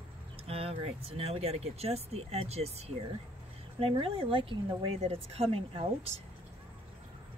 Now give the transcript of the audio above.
All right, so now we got to get just the edges here. But I'm really liking the way that it's coming out.